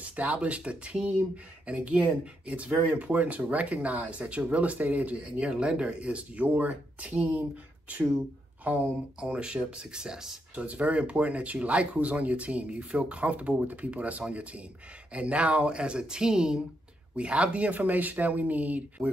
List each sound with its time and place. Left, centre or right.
0.0 s speech: right
5.4 s speech: centre
10.5 s speech: right